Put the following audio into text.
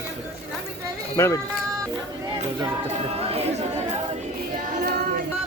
Madam.